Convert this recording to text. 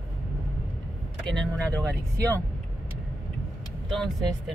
Tienen una drogadicción. Entonces,